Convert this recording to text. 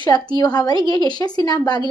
ಶಕ್ತಿಯು ಅವರಿಗೆ ಯಶಸ್ಸಿನ ಬಾಗಿಲ.